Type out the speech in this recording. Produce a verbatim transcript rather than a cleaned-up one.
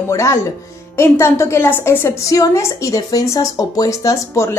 Moral, en tanto que las excepciones y defensas opuestas por la